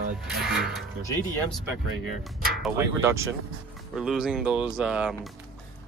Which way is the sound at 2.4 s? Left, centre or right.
Centre.